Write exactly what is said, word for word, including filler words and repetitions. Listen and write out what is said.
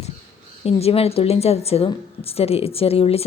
ഇഞ്ചി വെളുത്തുള്ളിയും ചതച്ചതും ചെറിയ ചെറിയുള്ളി.